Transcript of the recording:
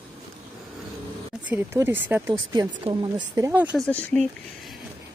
На территории Свято-Успенского монастыря уже зашли.